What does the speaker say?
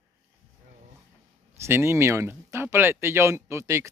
Se nimi on Tabletti Jonttu.